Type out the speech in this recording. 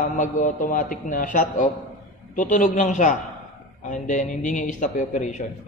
Mag-automatic na shut off, tutunog lang siya. And then, hindi niya i-stop yung operation.